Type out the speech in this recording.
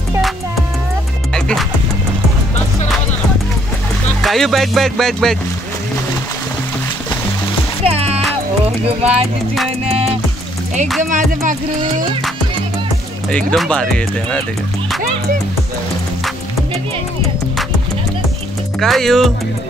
काय you bag bag bag bag. ओ ग माझी छोना, एक ग माझं पाखरू. एकदम भारी येते ना ते. काय यू?